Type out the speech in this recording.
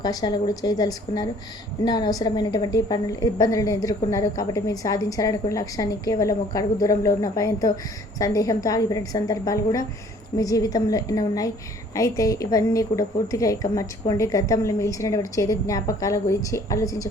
అవకాశాలు కూడా చేయదలుచుకున్నారు. ఎన్నో అనవసరమైనటువంటి పనులు, ఇబ్బందులను ఎదుర్కొన్నారు. కాబట్టి మీరు సాధించాలనుకున్న లక్ష్యాన్ని కేవలం ఒక అడుగు దూరంలో ఉన్న భయంతో, సందేహంతో ఆగిపోయిన సందర్భాలు కూడా మీ జీవితంలో ఎన్నో ఉన్నాయి. అయితే ఇవన్నీ కూడా పూర్తిగా ఇక మర్చిపోండి. గతంలో మిగిల్చినటువంటి చేదు జ్ఞాపకాల గురించి ఆలోచించ.